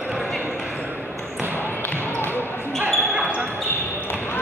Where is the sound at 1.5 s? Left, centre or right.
Left.